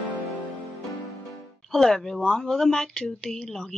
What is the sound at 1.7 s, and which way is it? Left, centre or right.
Speech, centre.